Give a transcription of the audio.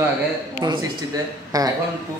আগে 160-তে, এখন।